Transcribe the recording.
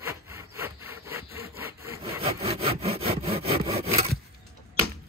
(no speech)